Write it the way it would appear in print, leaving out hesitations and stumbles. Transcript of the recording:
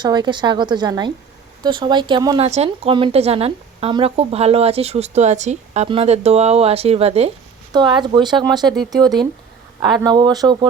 সবাইকে স্বাগত জানাই। তো সবাই কেমন আছেন কমেন্টে জানান। আমরা খুব ভালো আছি, সুস্থ আছি আপনাদের দোয়া ও আশীর্বাদে। তো আজ বৈশাখ মাসের দ্বিতীয় দিন আর নববর্ষ।